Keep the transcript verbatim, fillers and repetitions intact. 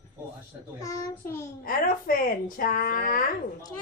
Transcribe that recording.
Elephant. Elephant ช้าง